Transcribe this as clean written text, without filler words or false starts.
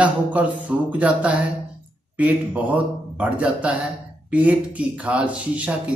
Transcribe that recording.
होकर सूख जाता है, पेट बहुत बढ़ जाता है, पेट की खाल शीशा की।